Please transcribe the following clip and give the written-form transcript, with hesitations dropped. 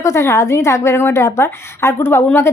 কোথায় সারাদিনই থাকবে এরকম একটা ব্যাপার। আর কুটু বাবুর মাকে।